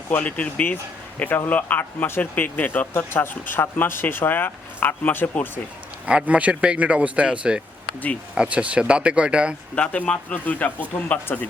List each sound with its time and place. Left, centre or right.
0.1 s speech: centre
6.1 s speech: centre
9.7 s speech: centre